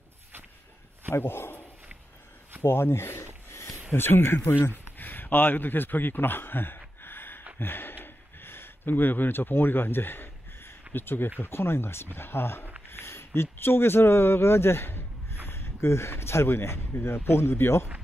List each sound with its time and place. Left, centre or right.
1.1 s speech: left
2.6 s speech: left
3.4 s a sound: left
3.9 s speech: left
4.9 s a sound: left
7.5 s speech: left